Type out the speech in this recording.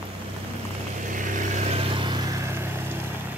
(no speech)